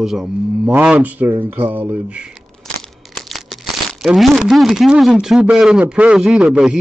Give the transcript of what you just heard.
Was a monster in college. And he wasn't too bad in the pros either, but he